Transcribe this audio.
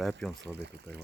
Lepią sobie tutaj.